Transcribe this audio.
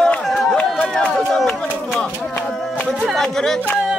Yo, kanya,